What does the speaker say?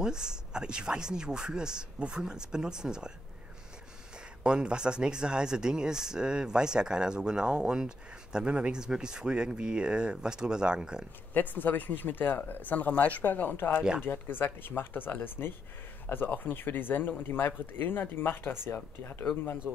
Muss, aber ich weiß nicht, wofür man es benutzen soll. Und was das nächste heiße Ding ist, weiß ja keiner so genau. Und dann will man wenigstens möglichst früh irgendwie was drüber sagen können. Letztens habe ich mich mit der Sandra Maischberger unterhalten und die hat gesagt, ich mache das alles nicht. Also auch nicht für die Sendung. Und die Maybrit Illner, die macht das ja. Die hat irgendwann so